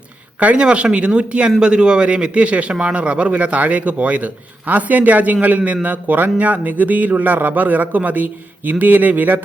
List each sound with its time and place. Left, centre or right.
0.3 s a man's voice: right